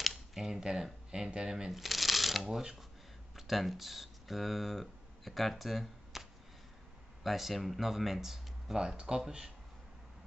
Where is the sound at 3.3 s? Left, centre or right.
Centre.